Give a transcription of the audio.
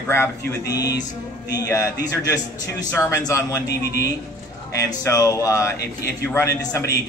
Grab a few of these. These are just two sermons on one DVD. And so if you run into somebody